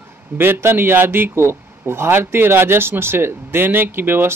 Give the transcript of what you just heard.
वेतन आदि को भारतीय राजस्व से देने की व्यवस्था।